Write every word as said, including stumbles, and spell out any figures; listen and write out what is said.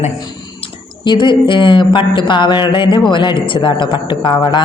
ഇത് പട്ടുപാവാടേന്റെ പോലെ അടിച്ചതാട്ടോ, പട്ടുപാവാട.